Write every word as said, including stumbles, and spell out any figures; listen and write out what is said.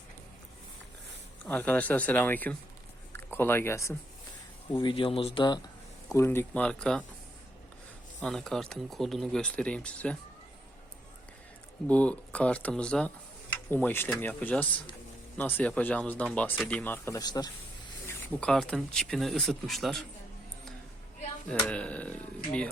Arkadaşlar selamünaleyküm. Kolay gelsin. Bu videomuzda Grundig marka anakartın kodunu göstereyim size. Bu kartımıza U M A işlemi yapacağız. Nasıl yapacağımızdan bahsedeyim arkadaşlar. Bu kartın çipini ısıtmışlar. Ee, bir